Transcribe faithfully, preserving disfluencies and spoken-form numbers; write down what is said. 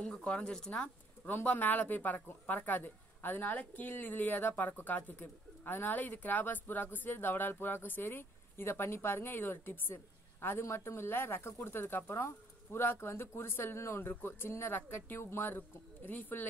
உங்கு குறைஞ்சிருச்சுன்னா ரொம்ப மேலே போய் பறக்கும், பறக்காது. அதனால கீழ் இதுலேயே தான் பறக்கும் காற்றுக்கு. அதனால இது கிராபாஸ் புறாக்கும் சரி, தவடால் புறாக்கும் சரி, இதை பண்ணி பாருங்க. இது ஒரு டிப்ஸு. அது மட்டும் இல்லை, ரெக்கை கொடுத்ததுக்கப்புறம் புறாக்கு வந்து குருசல்னு ஒன்று இருக்கும், சின்ன ரெக்கை டியூப் மாதிரி இருக்கும், ரீஃபில்.